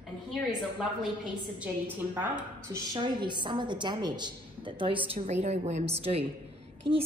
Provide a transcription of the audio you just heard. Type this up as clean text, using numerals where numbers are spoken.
And here is a lovely piece of jetty timber to show you some of the damage that those Teredo worms do. Can you